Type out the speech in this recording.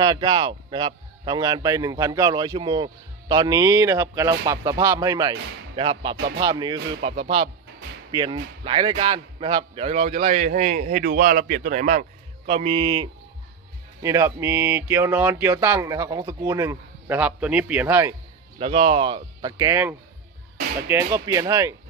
59นะครับทำงานไป 1,900 ชั่วโมง ตอนนี้นะครับกำลังปรับสภาพให้ใหม่นะครับ ปรับสภาพนี้ก็คือปรับสภาพ เปลี่ยนหลายรายการนะครับ เดี๋ยวเราจะไล่ให้ดูว่าเราเปลี่ยนตัวไหนมั่ง ก็มี นี่นะครับมีเกลียวนอนเกลียวตั้งนะครับของสกรูหนึ่งนะครับ ตัวนี้เปลี่ยนให้ แล้วก็ตะแกรงก็เปลี่ยนให้